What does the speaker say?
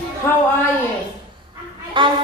How are you? I'm